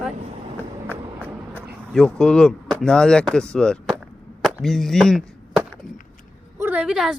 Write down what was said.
Yok oğlum, ne alakası var? Bildiğin Burada biraz.